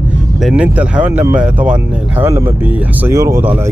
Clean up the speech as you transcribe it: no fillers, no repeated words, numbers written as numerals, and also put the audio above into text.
لأن انت الحيوان لما طبعا الحيوان لما بيحصل يرقد على.